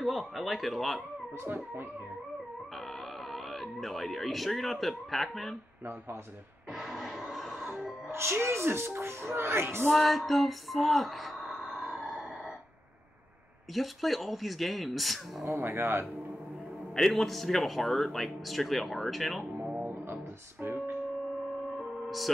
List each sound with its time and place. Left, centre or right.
0.0 s speech: centre
3.3 s speech: centre
6.7 s music: centre
8.1 s speech: right
9.9 s music: centre
13.7 s speech: centre
15.4 s speech: right
16.9 s speech: centre
20.6 s music: right
21.8 s music: centre